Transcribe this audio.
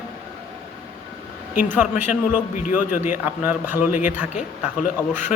ইনফরমেশনমূলক video যদি আপনার ভালো লেগে থাকে তাহলে অবশ্যই।